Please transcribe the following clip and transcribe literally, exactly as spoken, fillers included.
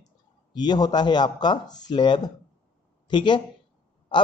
ये होता है आपका स्लैब, ठीक है। अब।